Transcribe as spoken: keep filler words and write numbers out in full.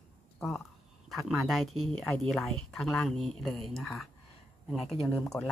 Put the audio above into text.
ก็ทักมาได้ที่ ไอ ดี ไลน์ข้างล่างนี้เลยนะคะ ยังไงก็อย่าลืมกด